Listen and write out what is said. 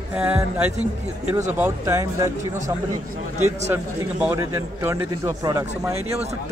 And I think it was about time that somebody did something about it and turned it into a product. So my idea was to